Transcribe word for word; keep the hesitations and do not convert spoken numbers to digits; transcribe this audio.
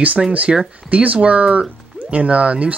These things here, these were in uh, New